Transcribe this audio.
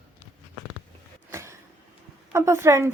അപ്പോൾ ഫ്രണ്ട്സ്,